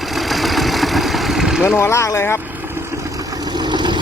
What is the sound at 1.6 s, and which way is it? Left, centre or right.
Speech, left.